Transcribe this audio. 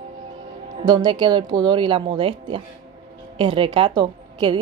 ¿Dónde quedó el pudor y la modestia? El recato que